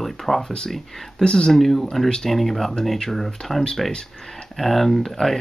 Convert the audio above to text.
Prophecy. This is a new understanding about the nature of timespace, and I